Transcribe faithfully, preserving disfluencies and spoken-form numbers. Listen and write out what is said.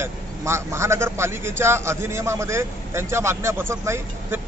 महानगरपालिकेच्या अधिनियमामध्ये त्यांच्या मागण्या बसत नाही. ते.